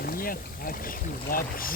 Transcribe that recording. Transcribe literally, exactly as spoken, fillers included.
Не хочу вообще.